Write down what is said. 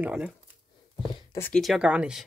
Alle. Das geht ja gar nicht.